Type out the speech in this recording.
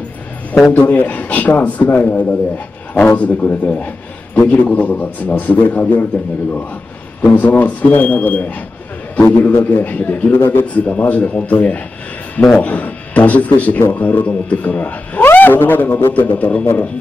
本当に期間少ない間で合わせてくれて、できることとかっつうのはすごい限られてるんだけど、でもその少ない中でできるだけ、できるだけっつうか、マジで本当にもう出し尽くして今日は帰ろうと思ってるから、ここまで残ってんだったらお前ら。